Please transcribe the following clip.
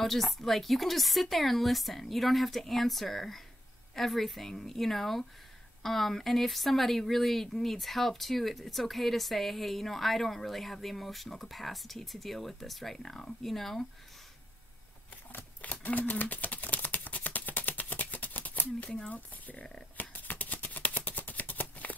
Just like, you can just sit there and listen. You don't have to answer everything, you know? And if somebody really needs help too, it's okay to say, hey, you know, I don't really have the emotional capacity to deal with this right now, you know? Mm-hmm. Anything else, Spirit?